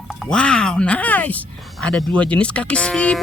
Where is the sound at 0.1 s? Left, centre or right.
Centre.